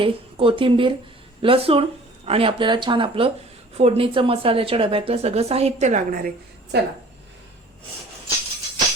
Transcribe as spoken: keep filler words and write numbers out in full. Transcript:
कोथिंबीर, लसूण आणि आपल्याला छान आपलं फोडणीचं मसाल्याच्या डब्यातलं सगळं साहित्य लागणार आहे. चला.